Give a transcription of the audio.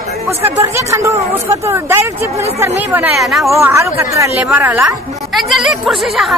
उसका दोर्जे खांडू, उसको तो direct chief minister नहीं बनाया ना, वो हल कतरा लेबर वाला। जल्दी कुर्सी से।